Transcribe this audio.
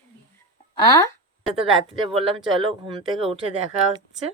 তো রাত্রে বললাম চলো ঘুম থেকে উঠে দেখা হচ্ছে।